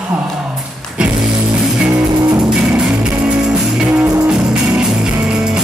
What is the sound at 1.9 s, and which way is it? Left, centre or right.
Music, right.